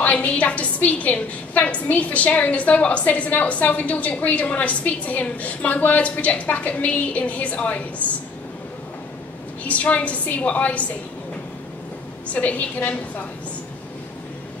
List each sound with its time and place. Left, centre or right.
0.0 s a woman's voice: left
9.7 s a woman's voice: left
12.3 s a woman's voice: left